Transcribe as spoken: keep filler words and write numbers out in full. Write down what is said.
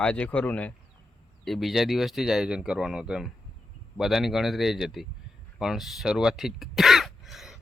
આ જે ખરું ને એ બીજા દિવસથી જ આયોજન કરવાનું હતું એમ. બધાની ગણતરી એ જ હતી, પણ શરૂઆતથી જ.